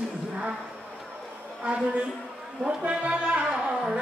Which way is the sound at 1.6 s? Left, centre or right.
Right.